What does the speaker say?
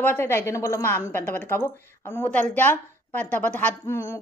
ভাত, তাই জন্য বললো মা আমি পান্তা ভাত খাবো। আমি ও তাহলে যা পান্তা ভাত হাত।